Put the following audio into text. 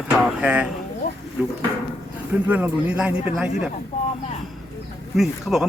ทอแพ ดู เพื่อนๆลองดูนี่ไร่นี้เป็นไร่ที่แบบ นี่เขาบอกว่า